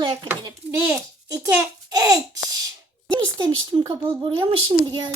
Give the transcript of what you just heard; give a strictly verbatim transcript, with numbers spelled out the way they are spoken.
Gidelim. Bir, iki, üç. İstemiştim kapalı boruyu ama şimdi geldi.